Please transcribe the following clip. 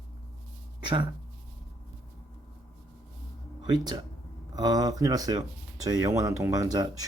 촤! 호이자. 아, 큰일 났어요. 저의 영원한 동반자.